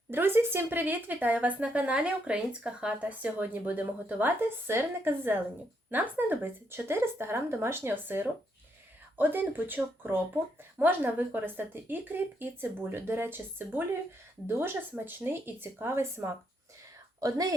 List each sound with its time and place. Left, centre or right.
0.1 s a woman's voice: right
17.2 s speech: right